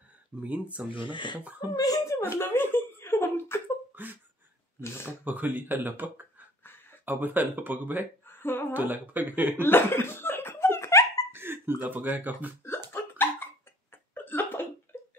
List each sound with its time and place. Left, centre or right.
0.4 s speech: right
1.7 s speech: left
2.4 s speech: left
3.9 s whimper: right
4.7 s speech: left
5.2 s speech: right
8.3 s a sound: left
8.7 s speech: right
9.6 s laughter: left
11.3 s speech: right
12.9 s a sound: left